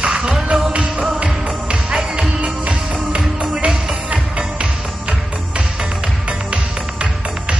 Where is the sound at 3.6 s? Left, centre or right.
Centre.